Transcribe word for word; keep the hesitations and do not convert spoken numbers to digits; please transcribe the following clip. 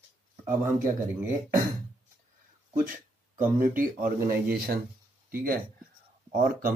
अब हम क्या करेंगे, कुछ कम्युनिटी ऑर्गेनाइजेशन, ठीक है, और।